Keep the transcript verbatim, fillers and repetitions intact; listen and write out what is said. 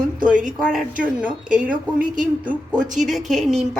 তৈরি করার জন্য এইরকমই কিন্তু কচি দেখে নিম।